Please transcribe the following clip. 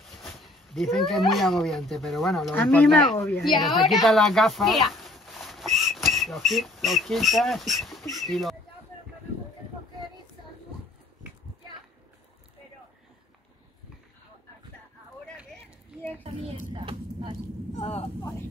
Dicen que es muy agobiante, pero bueno, lo A mí me agobia. Y Pero te quitas las gafas, Mira. Los quitas y los...